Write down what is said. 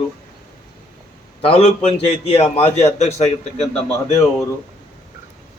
ತಾಲೂಕ್ ಪಂಚಾಯಿತಿಯ ಮಾಜಿ ಅಧ್ಯಕ್ಷರಾಗಿರ್ತಕ್ಕಂಥ ಮಹದೇವ್ ಅವರು.